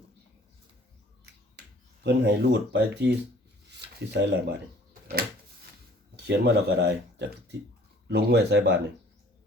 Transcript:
เพิ่นให้รูดไปที่ไสละบาดนี้เอา เขียนมาแล้วก็ได้จากที่ ลงไว้ใส่บาทนี่